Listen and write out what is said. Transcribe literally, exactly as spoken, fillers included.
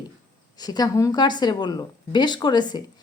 শিখা হুঙ্কার ছেড়ে বলল, বেশ করেছে।